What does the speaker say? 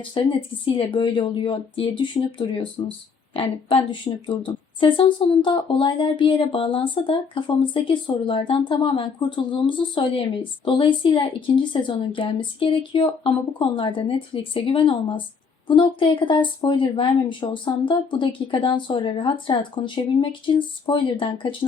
İlaçların etkisiyle böyle oluyor diye düşünüp duruyorsunuz. Yani ben düşünüp durdum. Sezon sonunda olaylar bir yere bağlansa da kafamızdaki sorulardan tamamen kurtulduğumuzu söyleyemeyiz. Dolayısıyla ikinci sezonun gelmesi gerekiyor ama bu konularda Netflix'e güven olmaz. Bu noktaya kadar spoiler vermemiş olsam da bu dakikadan sonra rahat rahat konuşabilmek için spoilerdan kaçınan